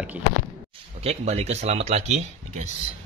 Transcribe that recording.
Lagi. Oke, kembali ke selamat lagi nih guys.